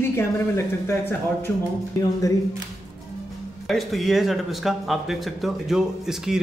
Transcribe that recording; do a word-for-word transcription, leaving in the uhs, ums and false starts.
भी कैमरे में लग सकता है। It's hot shoe mount on करी गाइस। तो ये है सेटअप इसका, आप देख सकते हो। जो इसकी।